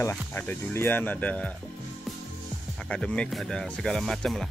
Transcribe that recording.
Lah, ada Julian, ada akademik, ada segala macam lah.